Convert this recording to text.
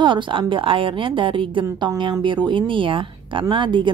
Harus ambil airnya dari gentong yang biru ini ya, karena di